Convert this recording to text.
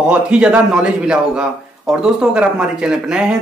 बहुत ही ज्यादा नॉलेज मिला होगा। और दोस्तों अगर आप हमारे चैनल पर नए हैं।